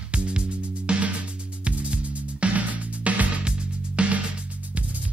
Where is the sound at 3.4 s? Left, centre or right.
Centre.